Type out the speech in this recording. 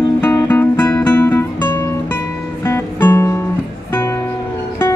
(no speech)